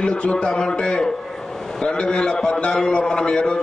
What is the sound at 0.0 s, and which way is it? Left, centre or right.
A man's voice, left.